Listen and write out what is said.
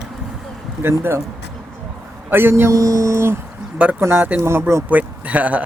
Ganda oh. Ayun yung barko natin mga bro, puwet.